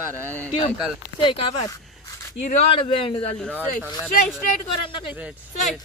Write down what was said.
Tube. Cycle. चोय काबार, ही rod bend जाली. Rod सगळ्या स्ट्रेट स्ट्रेट करून दाखय. Straight. Straight.